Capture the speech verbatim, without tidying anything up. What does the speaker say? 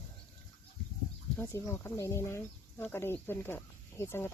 เฮาสิบอกคำใดแน่นะเฮาก็ได้เพิ่นก็เฮ็ดสังฆ